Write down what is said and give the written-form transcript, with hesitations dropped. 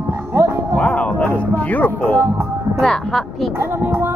Wow, that is beautiful. Look at that hot pink.